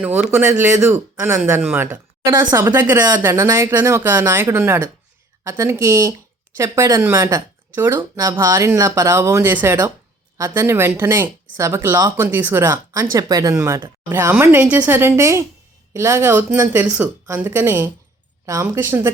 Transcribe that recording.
ఊరుకునేది లేదు అని అందనమాట. అక్కడ సభ దగ్గర దండనాయకుడు అని ఒక నాయకుడు ఉన్నాడు. అతనికి చెప్పాడనమాట, చూడు నా భార్యని నా పరాభవం చేశాడో అతన్ని వెంటనే సభకి లాక్కుని తీసుకురా అని చెప్పాడనమాట. బ్రాహ్మణుడు ఏం చేశాడంటే ఇలాగ అవుతుందని తెలుసు, అందుకని రామకృష్ణ.